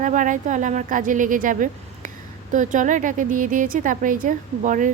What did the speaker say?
বাড়াই তাহলে আমার কাজে লেগে যাবে। তো চলো এটাকে দিয়ে দিয়েছি। তারপরে এই যে বরের।